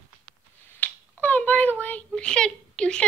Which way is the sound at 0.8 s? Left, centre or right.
Left.